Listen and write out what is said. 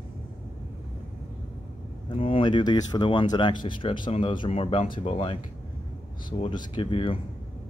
And we'll only do these for the ones that actually stretch. Some of those are more bouncy ball-like. So we'll just give you